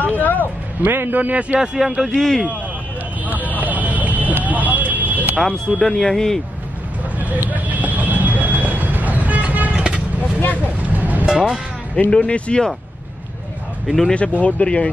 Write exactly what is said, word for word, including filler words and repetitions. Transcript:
मैं इंडोनेशिया से अंकल जी। हम स्टूडेंट यही। हाँ, इंडोनेशिया। Indonesia border यही।